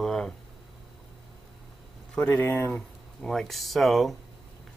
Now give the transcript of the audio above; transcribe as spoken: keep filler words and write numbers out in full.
Uh, put it in like so.